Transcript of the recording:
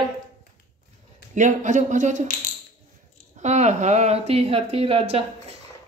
ले आओ, आ जाओ आ जाओ आ जाओ। हाँ हाँ, हाथी हाथी राजा।